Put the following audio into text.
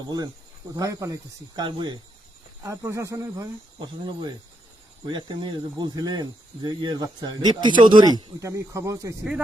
বলেন। ভয়ে পালাইতেছি। কার বইয়ে? আর প্রশাসনের ভয়ে। প্রশাসনের বইয়ে। ওই একটা মেয়ে যে বলছিলেন যে ইয়ের বাচ্চা, দীপ্তি চৌধুরী। ওইটা আমি ক্ষমাও চাইছি।